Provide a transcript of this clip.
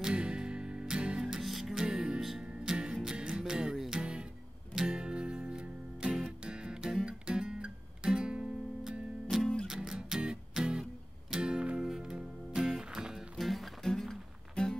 Wind screams Marion.